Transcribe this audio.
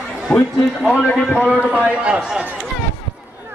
Which is already followed by us.